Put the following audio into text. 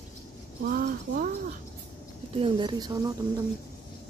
Wah, wah, itu yang dari sono teman-teman.